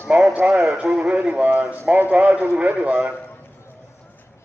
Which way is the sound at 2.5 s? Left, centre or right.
Right.